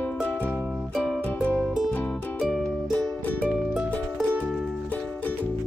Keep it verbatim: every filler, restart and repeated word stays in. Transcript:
(no speech)